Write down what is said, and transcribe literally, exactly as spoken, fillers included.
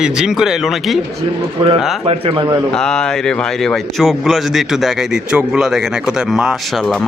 Gym করে এলো নাকি? জিম করে হ্যাঁ? ফ্লাইট থেকে নামে এলো। আয় রে ভাই রে ভাই, চোখগুলা যদি একটু দেখাই দিই, চোখগুলা দেখেন এক কথায় মাশাআল্লাহ।